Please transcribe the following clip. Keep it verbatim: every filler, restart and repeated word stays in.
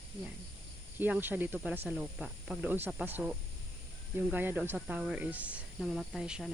Yan. Hiyang siya dito pala sa lupa. Pag doon sa paso, yung gaya doon sa tower is namamatay siya.